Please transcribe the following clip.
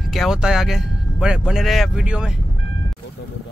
क्या होता है आगे, बने रहे आप वीडियो में।